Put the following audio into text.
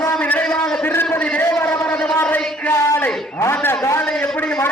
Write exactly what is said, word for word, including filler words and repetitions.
நினைவாக திருப்பதி தேவரமரது மாறை காலை. அந்த காலை எப்படி?